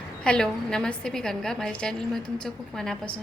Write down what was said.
Hello, नमस्ते, मी गंगा. माझ्या चॅनलमध्ये तुमचं खूप मनापासून.